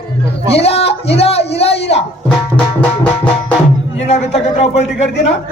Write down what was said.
इरा, इरा, इरा, इरा. इना बी तकतराव पलटी करती ना.